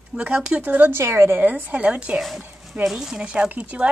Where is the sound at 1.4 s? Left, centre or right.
Right.